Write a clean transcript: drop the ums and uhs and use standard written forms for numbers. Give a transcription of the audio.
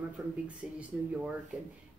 From big cities, New York and